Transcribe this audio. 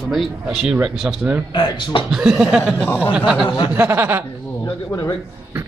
For me. That's you, Rick, this afternoon. Excellent. You don't get winner, Rick.